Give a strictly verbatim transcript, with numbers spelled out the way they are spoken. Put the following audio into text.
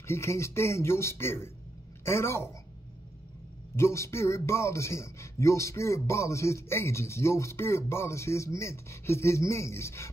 He can't stand your spirit at all. Your spirit bothers him. Your spirit bothers his agents. Your spirit bothers his, his, his minions.